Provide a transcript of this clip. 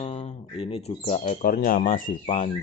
Ini juga ekornya masih panjang.